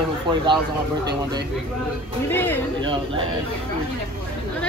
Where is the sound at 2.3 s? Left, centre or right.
Centre.